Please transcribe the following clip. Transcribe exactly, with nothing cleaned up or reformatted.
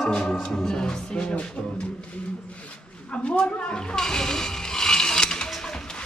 Sige, sige.